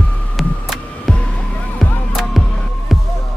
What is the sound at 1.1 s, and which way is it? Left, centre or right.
Music, left.